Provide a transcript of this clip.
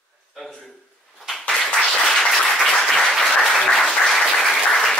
Dankeschön.